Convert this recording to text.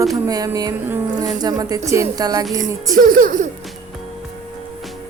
প্রথমে আমি জামাতে চেনটা লাগিয়ে নিচ্ছি।